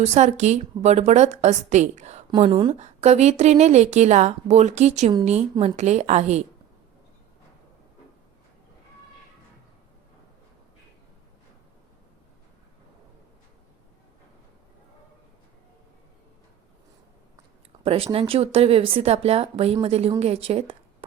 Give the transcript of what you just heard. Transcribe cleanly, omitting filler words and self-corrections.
सारखी बडबडत असते, म्हणून कवयित्रीने लेकीला बोलकी चिमणी म्हटले आहे. प्रश्नांची उत्तरे व्यवस्थित आपल्या वहीमध्ये लिहून घ्यायची आहेत.